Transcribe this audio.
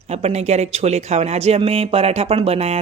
આપણને ક્યારેક છોલે ખાવાના. આજે અમે પરાઠા પણ બનાવ્યા.